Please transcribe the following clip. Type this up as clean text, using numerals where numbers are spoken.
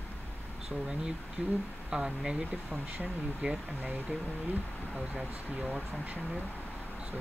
So when you cube a negative function, you get a negative only, because that's the odd function there. So